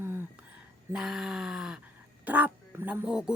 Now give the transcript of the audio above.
Na trap na mogo.